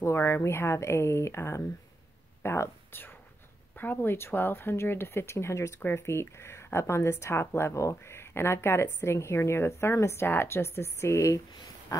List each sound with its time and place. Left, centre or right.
0.0 s speech: left
11.9 s pig: left